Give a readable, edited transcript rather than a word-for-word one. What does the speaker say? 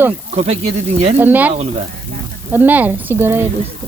Köpek yedirdin yer mi Ömer. Onu be? Ömer sigaraya düştü.